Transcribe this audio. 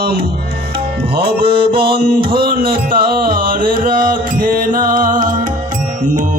ভববন্ধন তার রাখে না।